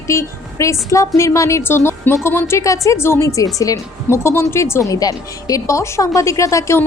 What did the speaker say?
একটি press club নির্মাণের জন্য মুখ্যমন্ত্রীর কাছে জমি চেয়েছিলেন। মুখ্যমন্ত্রী জমি দেন। এরপর সাংবাদিকরা তাকে।